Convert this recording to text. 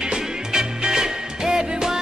Everyone.